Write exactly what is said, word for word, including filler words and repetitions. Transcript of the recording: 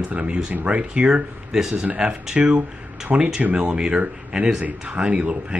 That I'm using right here. This is an f two twenty-two millimeter, and it is a tiny little pen.